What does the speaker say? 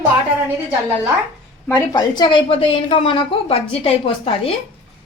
Water అనేది జల్లల్లా. మరి పల్చగా అయిపోతే కనుక మనకు బజ్జీ టైప్ వస్తుంది.